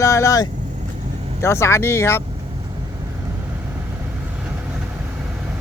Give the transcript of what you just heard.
เลยเลย เจ้าซานี่ครับ